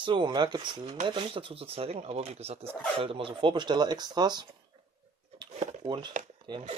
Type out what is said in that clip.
So, mehr gibt es leider nicht dazu zu zeigen, aber wie gesagt, es gibt halt immer so Vorbesteller-Extras und den